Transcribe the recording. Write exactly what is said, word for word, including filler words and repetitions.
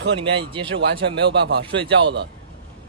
车里面已经是完全没有办法睡觉了。